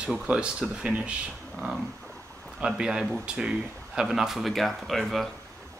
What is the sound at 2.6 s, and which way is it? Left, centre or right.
Speech, centre.